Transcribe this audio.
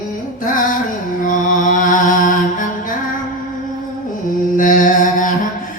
ทางงอนอันงาม เด้อนะ